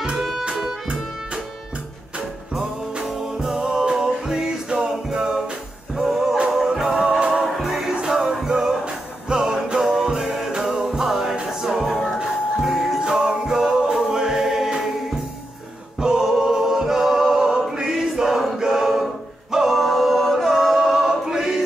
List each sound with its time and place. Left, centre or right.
3.2 s music: centre
8.8 s music: centre
11.9 s music: centre
12.2 s music: centre
16.0 s choir: centre
18.7 s a sound: centre
19.5 s music: centre
19.8 s a sound: centre
20.7 s a capella: centre